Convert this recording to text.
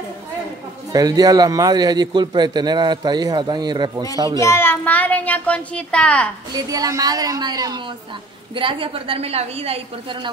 Feliz Día de las Madres, ay, disculpe tener a esta hija tan irresponsable. Feliz Día de las Madres, ña Conchita. Feliz Día de la Madre, madre hermosa. Gracias por darme la vida y por ser una